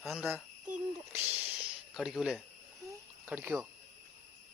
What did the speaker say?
അതെന്താ? കടിക്കൂലേ? കടിക്കോ?